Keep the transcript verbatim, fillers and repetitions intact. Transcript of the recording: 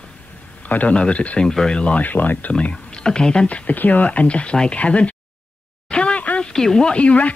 I don't know that it seemed very lifelike to me. OK, then, The Cure and Just Like Heaven. Can I ask you what you reckon?